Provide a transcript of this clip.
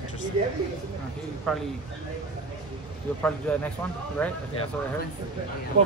Interesting. He'll probably do that next one, right? I think that's what I heard. Well,